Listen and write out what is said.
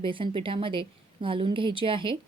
बेसन पिठामध्ये घालून घ्यायची आहे.